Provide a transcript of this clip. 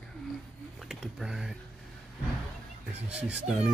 Look at the bride. Isn't she stunning?